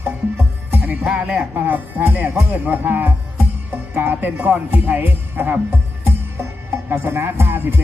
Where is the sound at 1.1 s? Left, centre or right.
Centre; by 5.8 s right.